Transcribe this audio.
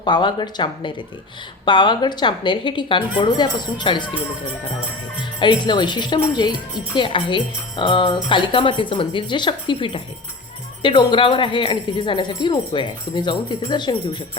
पावागड चांपनेर येथे. पावागड चांपनेर हे ठिकाण बडोद्यापासून 40 किलोमीटर अंतरावर आहे आणि इथलं वैशिष्ट्य म्हणजे इथे आहे कालिका मातेचं मंदिर, जे शक्तिपीठ आहे. ते डोंगरावर आहे आणि तिथे जाण्यासाठी रोपवे आहे. तुम्ही जाऊन तिथे दर्शन घेऊ शकता.